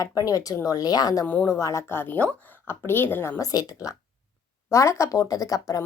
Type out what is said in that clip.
Cut பண்ணி வச்சுருந்தோம் இல்லையா, அந்த 3 வாழைக்காவையும் அப்படியே இதில் நம்ம சேர்த்துக்கலாம். வாழைக்காய் போட்டதுக்கு அப்புறமா.